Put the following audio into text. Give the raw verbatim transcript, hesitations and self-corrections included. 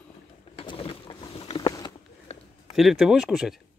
Филипп, ты будешь кушать?